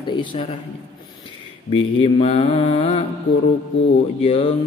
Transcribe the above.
Teh isyarahnya. Bihima kuruku jeung.